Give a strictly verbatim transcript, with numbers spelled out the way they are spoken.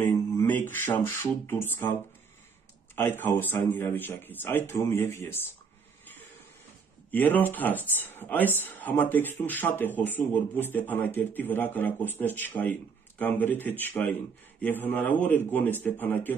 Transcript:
Էին մեկ ժամ շուտ դուրս գալ այդ քաոսային իրավիճակից, այդ թվում եւ ես։ Երրորդ հարց։ Այս համատեքստում շատ է խոսում, որ բուն Ստեփանակերտի վրա կրակոցներ չկային, կամ գրեթե չկային, եւ հնարավոր էր գոնե Ստեփանակերտ։